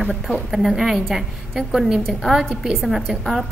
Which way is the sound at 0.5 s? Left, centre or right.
Centre.